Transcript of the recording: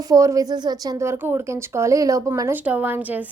4 whistles వచ్చేంత వరకు ఉడికించుకోవాలి. ఈ లోపు మనం స్టవ్ ఆన్ చేసి.